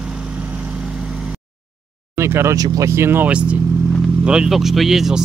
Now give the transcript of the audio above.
Короче, плохие новости. Вроде только что ездил.